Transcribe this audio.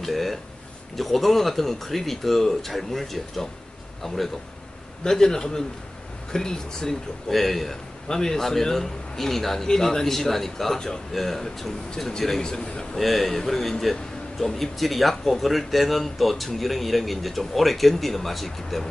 이제 고등어 같은 건 크릴이 더 잘 물지 좀 아무래도. 낮에는 하면 크릴 쓰는 게 좋고 예. 밤에 밤에는 인이 나니까, 인이 빛이 나니까. 그렇죠. 예, 청지렁이. 씁니다. 예. 그리고 이제 좀 입질이 얕고 그럴 때는 또 청지렁이 이런 게 이제 좀 오래 견디는 맛이 있기 때문에.